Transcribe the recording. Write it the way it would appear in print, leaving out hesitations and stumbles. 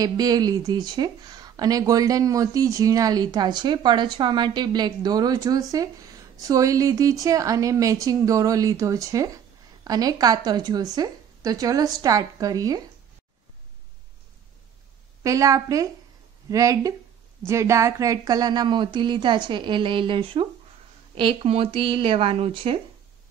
બે લીધી છે અને ગોલ્ડન મોતી ઝીણા લીધા છે. પડછવા માટે બ્લેક દોરો જોશે, સોય લીધી છે અને મેચિંગ દોરો લીધો છે અને કાતર જોશે. તો ચલો સ્ટાર્ટ કરીએ. પહેલાં આપણે રેડ, જે ડાર્ક રેડ કલરના મોતી લીધા છે એ લઈ લઈશું. એક મોતી લેવાનું છે.